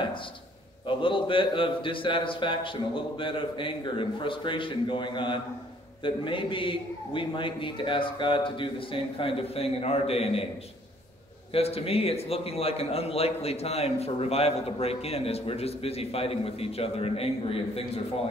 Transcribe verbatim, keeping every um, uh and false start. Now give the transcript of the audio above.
A little bit of dissatisfaction, a little bit of anger and frustration going on, that maybe we might need to ask God to do the same kind of thing in our day and age. Because to me, it's looking like an unlikely time for revival to break in as we're just busy fighting with each other and angry and things are falling.